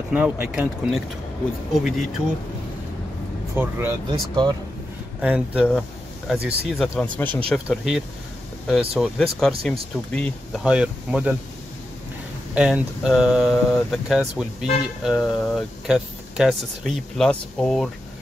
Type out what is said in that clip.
Now I can't connect with OBD2 for this car, and as you see the transmission shifter here, so this car seems to be the higher model, and the CAS will be CAS 3 plus or